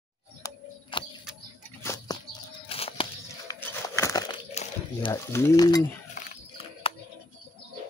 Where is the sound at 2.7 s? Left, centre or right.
Left.